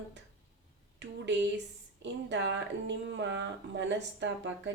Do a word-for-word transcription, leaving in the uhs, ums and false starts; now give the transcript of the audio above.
Two days ಇಂದ ನಿಮ್ಮ ಮನಸ್ತಾಪ.